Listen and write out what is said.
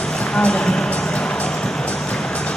არა.